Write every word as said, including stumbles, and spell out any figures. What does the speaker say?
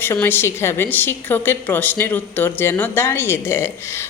সময় শিখাবেন শিক্ষকের প্রশ্নের উত্তর যেন দাঁড়িয়ে দেয়।